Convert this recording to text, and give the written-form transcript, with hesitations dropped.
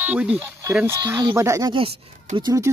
Widih, keren sekali badaknya guys. Lucu-lucu.